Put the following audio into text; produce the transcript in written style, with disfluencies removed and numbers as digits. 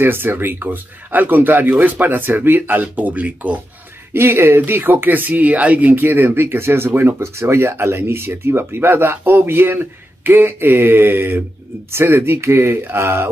Hacerse ricos. Al contrario, es para servir al público. Y dijo que si alguien quiere enriquecerse, bueno, pues que se vaya a la iniciativa privada o bien que se dedique a